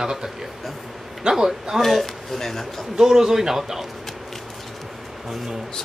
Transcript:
なかったっけ？なんかなんか道路沿いなかった？